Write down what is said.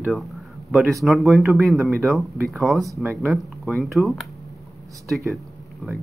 But it's not going to be in the middle because magnet going to stick it like.